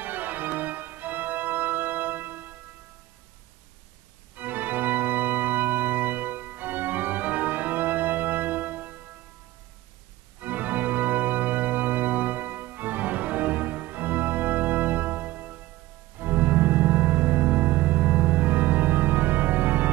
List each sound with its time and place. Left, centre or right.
0.0 s music: right
4.4 s organ: right
10.4 s organ: right
16.2 s music: right